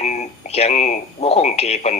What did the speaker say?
แข็งบ่คงที่ปาน